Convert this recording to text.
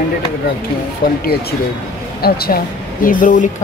रखी है, क्वालिटी अच्छी रहेगी। अच्छा, ये ब्रो लिखा।